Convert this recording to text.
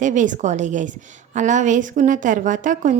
వేసుకోవాలి గైస్. అలా వేసుకున్న తర్వాత కొంచెం.